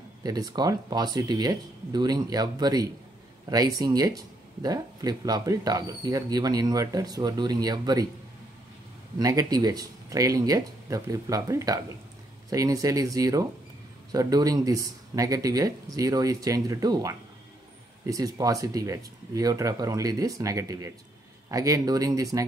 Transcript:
That is called positive edge. During every rising edge, the flip-flop will toggle. Here given inverter, so during every negative edge, trailing edge, the flip-flop will toggle. So initially 0. So during this negative edge, 0 is changed to 1. This is positive edge. We have to refer only this negative edge. Again during this